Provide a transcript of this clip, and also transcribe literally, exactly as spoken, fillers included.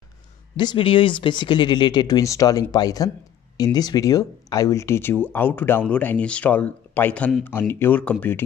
This video is basically related to installing Python. In this video, I will teach you how to download and install Python on your computing.